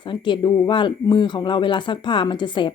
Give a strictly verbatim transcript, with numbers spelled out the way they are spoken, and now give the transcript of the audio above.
สังเกตดูว่ามือของเราเวลาซักผ้ามันจะแสบ